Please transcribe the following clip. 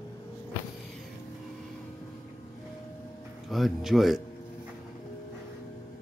Go ahead, enjoy it.